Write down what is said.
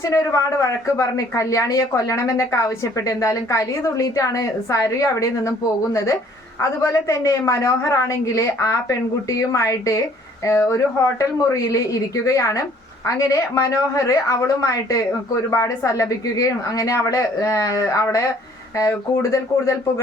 അച്ഛൻ ഒരുപാട് വഴക്ക് പറഞ്ഞ് കല്യാണിയെ കൊല്ലണമെന്നൊക്കെ ആവശ്യപ്പെട്ട് എന്തായാലും കലി തുള്ളിയിട്ടാണ് സരയു അവിടെ നിന്നും പോകുന്നത്. അതുപോലെ തന്നെ മനോഹർ ആണെങ്കിൽ ആ പെൺകുട്ടിയുമായിട്ട് ഒരു ഹോട്ടൽ മുറിയിൽ ഇരിക്കുകയാണ്. അങ്ങനെ മനോഹർ അവളുമായിട്ട് ഒരുപാട് സല്ലപിക്കുകയും അങ്ങനെ അവളെ കൂടുതൽ കൂടുതൽ.